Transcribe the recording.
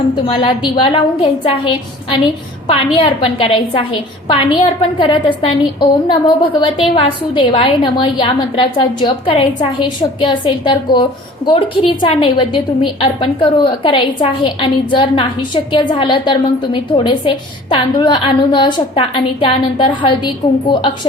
तुम्हाला दिवा लावून घ्यायचा आहे आणि पाणी अर्पण करायचं आहे. पाणी अर्पण करत असताना ओम नमो भगवते वासुदेवाय नमः या मंत्राचा जप करायचा आहे. शक्य असेल तर गोडखिरीचा नैवेद्य तुम्ही अर्पण करायचा आहे आणि जर नाही शक्य झालं तर मग तुम्ही थोडेसे तांदूळ आणू शकता आणि त्यानंतर हळदी कुंकू.